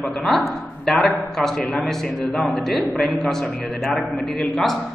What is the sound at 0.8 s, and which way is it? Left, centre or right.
A man's voice, centre.